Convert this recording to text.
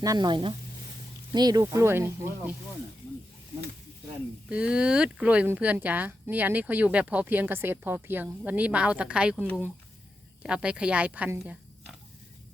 นั่นหน่อยเนาะ นี่ดูกล้วยนี่นี่ มันแกร่น ปื๊ดกล้วยเพื่อนๆจ๋านี่อันนี้เขาอยู่แบบพอเพียงเกษตรพอเพียง วันนี้มาเอาตะไคร้คุณลุง จะเอาไปขยายพันธุ์จ้ะ